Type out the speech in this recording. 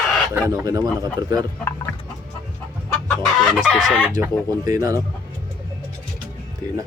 So ayan, okay naman, naka-prepare. So ating anesthesia, medyo kukunti na, no? Kunti na.